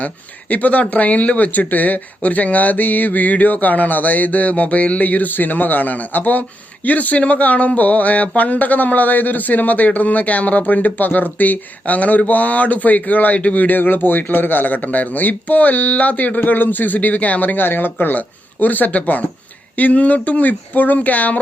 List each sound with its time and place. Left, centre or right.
0.0 s speech: left
18.1 s speech: left